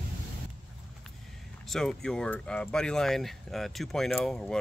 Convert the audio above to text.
So your Buddyline 2.0, or